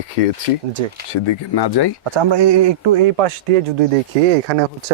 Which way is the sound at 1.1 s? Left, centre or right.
Left.